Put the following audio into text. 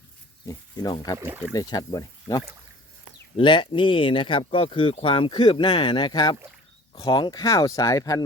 นี่พี่น้องครับเห็นได้ชัดบ่นี่เนาะ และนี่นะครับก็คือความคืบหน้านะครับ ของข้าวสายพันธุ์